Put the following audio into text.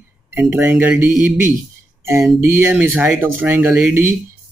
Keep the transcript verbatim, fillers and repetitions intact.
and triangle D E B, and D M is height of triangle A D.